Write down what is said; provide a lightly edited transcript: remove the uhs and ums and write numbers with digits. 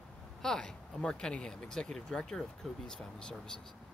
Hi, I'm Mark Cunningham, Executive Director of Cobea's Family Services.